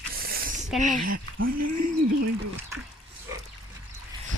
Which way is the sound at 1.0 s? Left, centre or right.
Right.